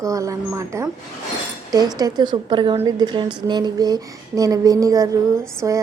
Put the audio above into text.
కోవాలన్నమాట. Taste అయితే సూపర్గా ఉండిద్ది ఫ్రెండ్స్. నేను వెనిగరు, సోయా.